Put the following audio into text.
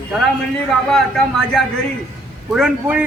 त्याला म्हणली, बाबा, आता माझ्या घरी पुरणपोळी.